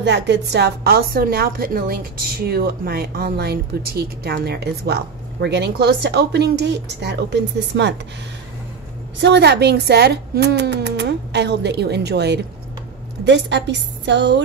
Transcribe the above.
That good stuff. Also now putting a link to my online boutique down there as well. We're getting close to opening date. That opens this month. So with that being said, I hope that you enjoyed this episode.